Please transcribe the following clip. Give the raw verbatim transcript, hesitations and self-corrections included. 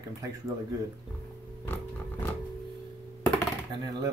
Them taste really good. And then a little.